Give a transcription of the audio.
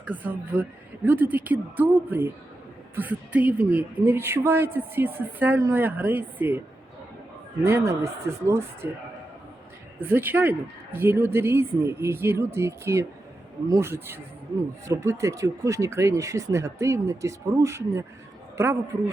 Сказав би, люди такі добрі, позитивні, і не відчувається цієї соціальної агресії, ненависті, злості. Звичайно, є люди різні, і є люди, які можуть, ну, зробити, як і у кожній країні, щось негативне, якісь порушення, правопорушення.